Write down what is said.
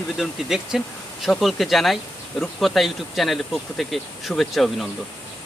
প্রতিবেদনটি দেখছেন সকলকে জানাই রূপকথা ইউটিউব চ্যানেলের পক্ষ থেকে শুভেচ্ছা অভিনন্দন।